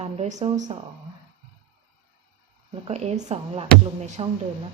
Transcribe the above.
ามด้วยโซ่2แล้วก็ S 2หลักลงในช่องเดิมนะ